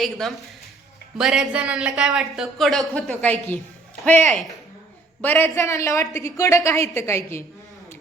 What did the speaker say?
एकदम. बऱ्याच जणांना काय वाटतं, कडक होतं काय की, होय आहे. बऱ्याच जणांना वाटतं की कडक आहे तर काय की.